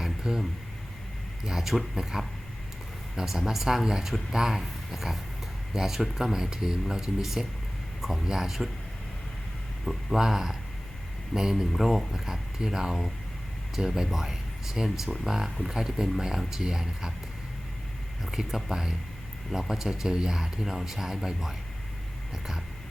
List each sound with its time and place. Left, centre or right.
0.0 s a sound: centre
1.5 s speech: centre
9.8 s speech: centre
10.2 s speech: centre
11.3 s speech: centre
11.7 s speech: centre
18.2 s speech: centre